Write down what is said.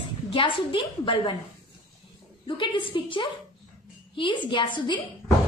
Ghiyasuddin Balban. Look at this picture. He is Ghiyasuddin.